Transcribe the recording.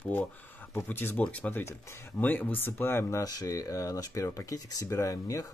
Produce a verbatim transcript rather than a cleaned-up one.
По, по пути сборки. Смотрите, мы высыпаем наши, э, наш первый пакетик, собираем мех.